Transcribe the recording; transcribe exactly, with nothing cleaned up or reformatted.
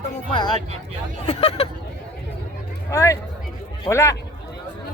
ઓય ભોલા.